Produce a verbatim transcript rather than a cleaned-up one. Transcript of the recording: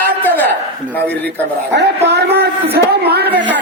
ಆಗ್ತದ, ನಾವ್ ಇರ್ಲಿಕ್ಕಂದ್ರ ಆಗಲ್ಲ. ಅದೇ ಪರಮಾತ್ಮ ಸೇವೆ ಮಾಡ್ಬೇಕಾ.